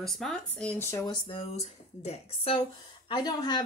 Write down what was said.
Response and show us those decks. So I don't have